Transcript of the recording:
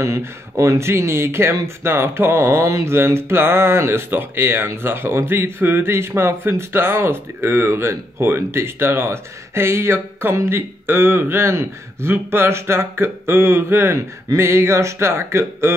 Und Genie kämpft nach Thompsons Plan, ist doch Ehrensache und sieht für dich mal finster aus. Die Öhren holen dich daraus. Hey, hier kommen die Öhren, super starke Öhren, mega starke